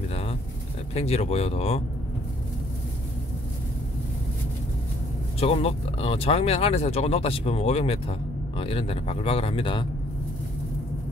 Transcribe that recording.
평지로 보여도 조금 장면 안에서 조금 높다 싶으면 500m 이런 데는 바글바글 합니다.